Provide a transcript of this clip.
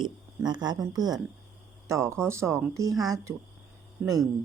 นะคะเพื่อนๆ ต่อข้อ2ที่ 5.1